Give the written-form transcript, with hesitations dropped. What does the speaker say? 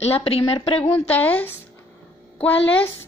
La primera pregunta es, ¿cuál es